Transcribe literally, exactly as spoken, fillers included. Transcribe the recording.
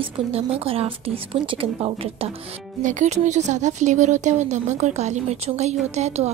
Spoon नमक और half tea spoon chicken powder था। नगेट्स में जो ज़्यादा फ्लेवर होता है वो नमक और काली मिर्चों का ही होता है, तो।